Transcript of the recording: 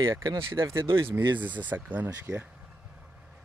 E a cana acho que deve ter 2 meses essa cana, acho que é.